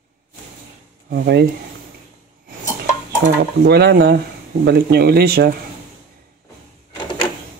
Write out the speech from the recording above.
Okay. So kapag wala na, balik nyo uli siya.